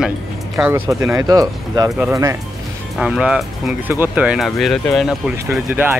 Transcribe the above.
নাই, কাগজপাতি নাই তো, যার কারণে আমরা কোনো কিছু করতে পারি না, বের হতে পারি না। পুলিশ টুলিশ যদি।